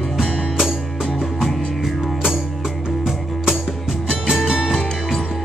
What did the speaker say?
(no speech)